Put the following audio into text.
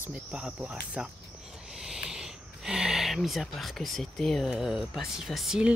Par rapport à ça. Mis à part que c'était pas si facile.